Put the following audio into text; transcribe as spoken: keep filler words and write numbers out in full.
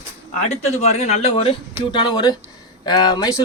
அடுத்தது பாருங்க, நல்ல ஒரு க்யூட்டான ஒரு அஹ், மைசூர்.